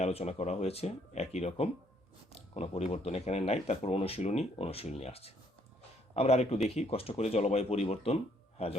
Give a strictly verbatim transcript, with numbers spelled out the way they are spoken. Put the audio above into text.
আলোচনা করা হয়েছে, একই রকম, কোনো পরিবর্তন এখানে নাই। তারপর অনুশীলনী, অনুশীলনী আসছে। আমরা আরেকটু দেখি কষ্ট করে জলবায়ু পরিবর্তন। হ্যাঁ।